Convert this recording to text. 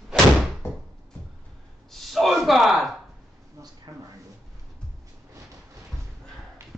So bad! Nice camera angle.